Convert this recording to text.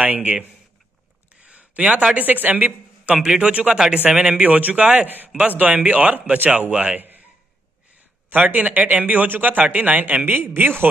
आएंगे। तो यहाँ 36 MB complete हो चुका, 37 MB हो चुका है, बस 2 MB और बचा हुआ है। 38 MB हो चुका, 39 MB भी हो।